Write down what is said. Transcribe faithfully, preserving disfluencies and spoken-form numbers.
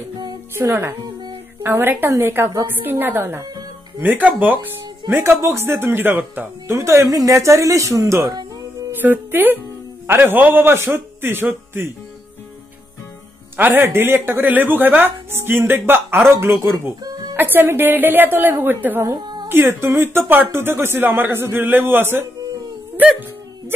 শুনো না, আমার একটা মেকআপ বক্স কিনা দাও না। Makeup box? Makeup box দিয়ে তুমি কিতা করতা? তুমি তো এমনি ন্যাচারালি সুন্দর। সত্যি? আরে হ বাবা, সত্যি সত্যি। আর হ্যাঁ, ডেলি একটা করে লেবু খাইবা, স্কিন দেখবা আরো গ্লো করবো। আচ্ছা, আমি ডেলি ডেলি এত লেবু করতে পারবো? কি রে, তুমি তো পার্ট টু তে কইছিলে আমার কাছে দুই লেবু আছে। ধুৎ।